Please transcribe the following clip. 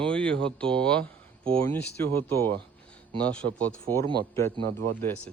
Ну і готова, повністю готова наша платформа 5 на 2 10.